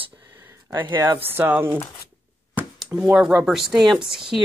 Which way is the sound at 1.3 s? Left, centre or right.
Right.